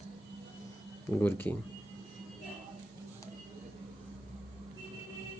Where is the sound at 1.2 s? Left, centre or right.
Centre.